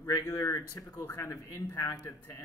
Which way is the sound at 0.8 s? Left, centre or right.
Left.